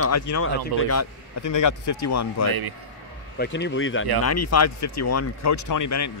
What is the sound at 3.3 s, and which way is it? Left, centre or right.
A man's voice, left.